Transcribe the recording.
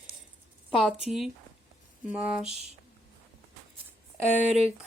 Patty, masz. Eryk.